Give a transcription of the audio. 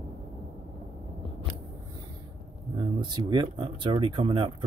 And let's see, yep, it's already coming out.